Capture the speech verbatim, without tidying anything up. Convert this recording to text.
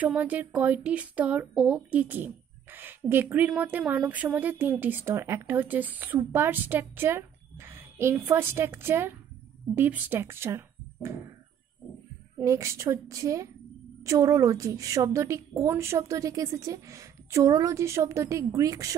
সমাজের কয়টি স্তর ও কি কি? গেকরির মতে মানব সমাজের তিনটি স্তর, একটা হচ্ছে super structure, infrastructure, deep structure. Next হচ্ছে চোরোলজি শব্দটি কোন শব্দ থেকে এসেছে? চোরোলজি শব্দটি গ্রিক।